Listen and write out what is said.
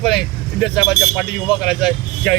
शिंदे साहेबांच्या पाठीशी उभा करायचा आहे. जय.